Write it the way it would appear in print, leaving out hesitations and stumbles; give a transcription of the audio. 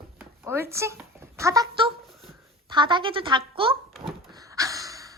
옳지. 바닥도. 바닥에도 닦고.